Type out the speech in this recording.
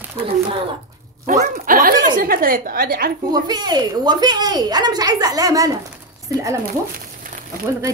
هو أنا عشان إحنا ثلاثة عادي، عارف. هو في إيه؟ هو في إيه؟ أنا مش عايزه أقلام أنا. بس القلم اهو اهو لغاية.